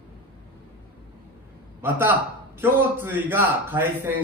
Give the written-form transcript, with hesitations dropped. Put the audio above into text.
また、胸椎が回旋。